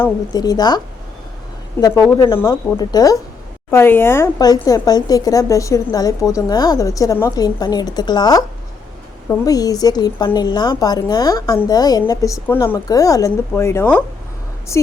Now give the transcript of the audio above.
உங்களுக்கு தெரியுதா? இந்த பவுடரை நம்ம போட்டுட்டு பழைய பல் தேய்க்கிற ப்ரஷ் இருந்தாலே போதுங்க. அதை வச்சு நம்ம க்ளீன் பண்ணி எடுத்துக்கலாம். ரொம்ப ஈஸியாக க்ளீன் பண்ணிடலாம். பாருங்கள், அந்த எண்ணெய் பிசுக்கும் நமக்கு அதுலேருந்து போயிடும்.